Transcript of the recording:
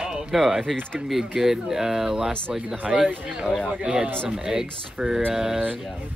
No, I think it's gonna be a good last leg of the hike. Oh yeah. We had some eggs for